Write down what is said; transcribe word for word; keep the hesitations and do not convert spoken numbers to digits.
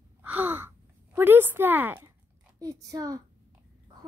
What is that? It's a